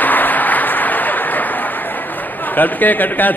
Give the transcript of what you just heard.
કટકે કટકા.